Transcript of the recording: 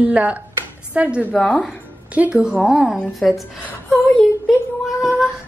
La salle de bain qui est grand en fait. Oh, il y a une baignoire.